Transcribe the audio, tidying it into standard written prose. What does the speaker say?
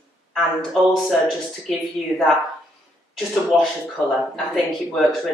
And also just to give you that, just a wash of colour. I think it works really.